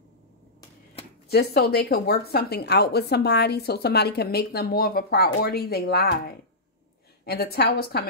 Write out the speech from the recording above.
Just so they could work something out with somebody, so somebody can make them more of a priority, they lied. And the Tower's coming.